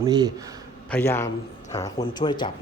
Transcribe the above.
นี่พยายามหาคนช่วยจับ